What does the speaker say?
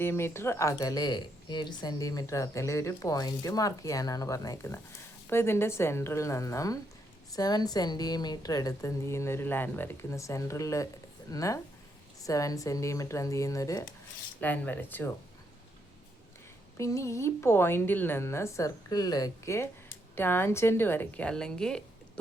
Centimetre അകലെ, 7 centimetre അകലെ ഒരു പോയിന്റ് മാർക്ക് ചെയ്യാനാണ് പറഞ്ഞേക്കുന്നത്. അപ്പോൾ ഇതിന്റെ സെൻറ്ററിൽ നിന്നും 7 സെൻറ്റിമീറ്റർ എടുത്ത് എന്ത് ചെയ്യുന്ന ഒരു ലൈൻ വരയ്ക്കുന്നു. സെൻറ്ററിൽ നിന്ന് 7 സെൻറ്റിമീറ്റർ എന്ത് ചെയ്യുന്നൊരു ലൈൻ വരച്ചു. പിന്നെ ഈ പോയിന്റിൽ നിന്ന് സർക്കിളിലേക്ക് ടാൻജൻറ്റ് വരയ്ക്കുക, അല്ലെങ്കിൽ.